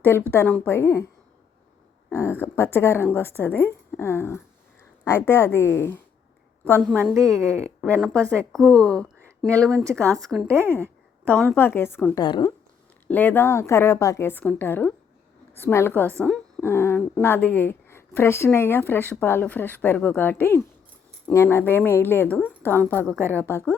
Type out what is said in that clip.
తెలుపుతనం పోయి పచ్చగా రంగు వస్తుంది. అయితే అది కొంతమంది వెన్నపూస ఎక్కువ నిలువుంచి కాసుకుంటే తమలపాకు వేసుకుంటారు, లేదా కరివేపాకు వేసుకుంటారు స్మెల్ కోసం. నాది ఫ్రెష్ నెయ్యి, ఫ్రెష్ పాలు, ఫ్రెష్ పెరుగు కాబట్టి నేను అవేమీ వేయలేదు, తమలపాకు కరివేపాకు.